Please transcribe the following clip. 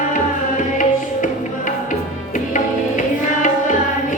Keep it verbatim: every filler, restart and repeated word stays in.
এসো মা। বীণাপাণি।